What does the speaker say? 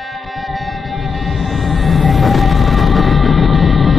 (no speech)